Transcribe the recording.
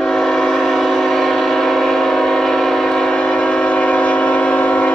(no speech)